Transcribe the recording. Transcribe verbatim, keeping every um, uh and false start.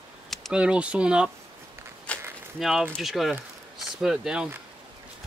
Got it all sawn up. Now I've just got to split it down.